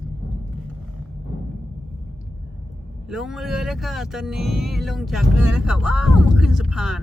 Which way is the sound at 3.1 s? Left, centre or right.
Centre.